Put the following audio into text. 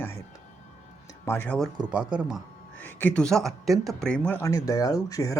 आहेत. माझ्यावर कृपा कर मा, की तुझा अत्यंत प्रेमळ आणि दयाळू चेहरा.